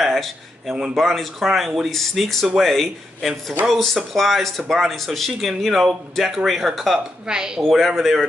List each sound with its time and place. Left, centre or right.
0.0 s a sound: centre
0.9 s speech: centre
7.0 s a woman's voice: centre
7.6 s speech: centre